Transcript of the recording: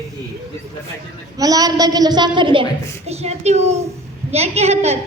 मला अर्धा किलो साखर द्या. कशात देऊ? द्या की हातात.